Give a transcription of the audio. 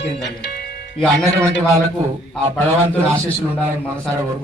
జరిగింది. ఇక అన్నటువంటి వాళ్ళకు ఆ భగవంతుని ఆశీస్సులు ఉండాలని మనసారా కోరుకుంటున్నాను.